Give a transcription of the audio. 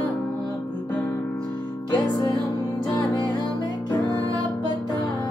आपदा, कैसे हम जाने हमें क्या पता।